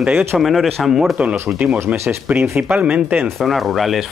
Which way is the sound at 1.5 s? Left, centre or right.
Centre.